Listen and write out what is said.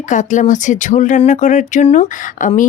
কাতলা মাছের ঝোল রান্না করার জন্য আমি